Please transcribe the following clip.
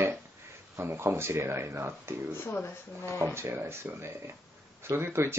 かもしれないなっていう。そうですね。かもしれないですよね。それで言うと一